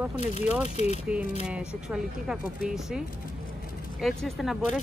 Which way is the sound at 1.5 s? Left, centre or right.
Centre.